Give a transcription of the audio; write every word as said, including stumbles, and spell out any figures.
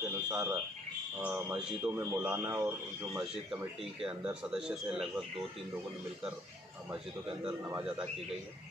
के अनुसार मस्जिदों में मौलाना और जो मस्जिद कमेटी के अंदर सदस्य थे, लगभग दो तीन लोगों ने मिलकर मस्जिदों के अंदर नमाज अदा की गई है।